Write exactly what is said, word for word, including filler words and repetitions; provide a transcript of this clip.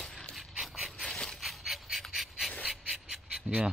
Yeah.